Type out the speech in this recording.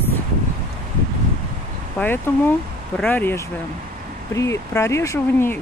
Поэтому прореживаем. При прореживании